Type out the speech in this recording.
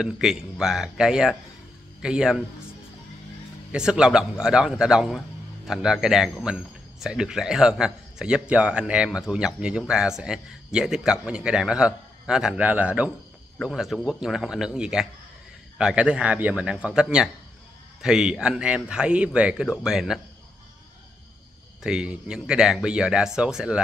Linh kiện và cái sức lao động ở đó người ta đông á, thành ra cái đàn của mình sẽ được rẻ hơn ha, sẽ giúp cho anh em mà thu nhập như chúng ta sẽ dễ tiếp cận với những cái đàn đó hơn. Đó, thành ra là đúng là Trung Quốc nhưng mà nó không ảnh hưởng gì cả. Rồi cái thứ hai bây giờ mình đang phân tích nha, thì anh em thấy về cái độ bền á, thì những cái đàn bây giờ đa số sẽ là.